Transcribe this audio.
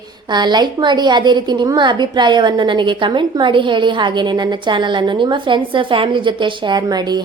Like ಮಾಡಿ, ಅದೇ ರೀತಿ ನಿಮ್ಮ ಅಭಿಪ್ರಾಯವನ್ನು ನನಗೆ ಕಮೆಂಟ್ ಮಾಡಿ ಹೇಳಿ. ಹಾಗೆಯೇ ನನ್ನ ಚಾನಲನ್ನು ನಿಮ್ಮ ಫ್ರೆಂಡ್ಸ್, ಫ್ಯಾಮಿಲಿ ಜೊತೆ ಶೇರ್ ಮಾಡಿ.